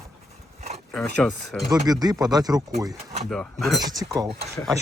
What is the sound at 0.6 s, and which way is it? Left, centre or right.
Dog, right.